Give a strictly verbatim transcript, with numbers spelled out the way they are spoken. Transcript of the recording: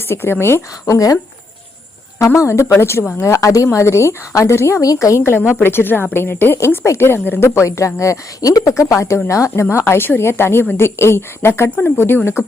சீக்கிரமே உங்க அம்மா வந்து பொழைச்சிருவாங்க. அதே மாதிரி அந்த ரியாவையும் கையும் களவுமா பிடிச்சிடுறா அப்படின்னுட்டு இன்ஸ்பெக்டர் அங்கிருந்து போயிடுறாங்க. இந்த பக்கம் பார்த்தோம்னா நம்ம ஐஸ்வர்யா தனியாக வந்து, ஏய், நான் கட் பண்ணும்போதே உனக்கு.